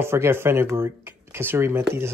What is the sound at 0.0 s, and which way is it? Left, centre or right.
Speech, centre.